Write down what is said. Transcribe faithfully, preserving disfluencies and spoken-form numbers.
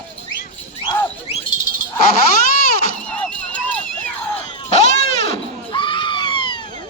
ఆహా! ఏయ్!